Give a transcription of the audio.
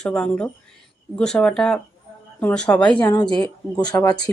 Bungalow. গোসাবাটা তোমরা সবাই জানো যে গোসাবা ছিল।